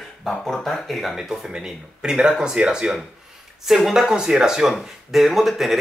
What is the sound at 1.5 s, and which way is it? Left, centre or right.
Speech, centre.